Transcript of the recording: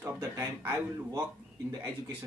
Of the time I will work in the education.